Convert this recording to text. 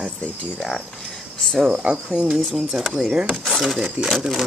As they do that. So I'll clean these ones up later so that the other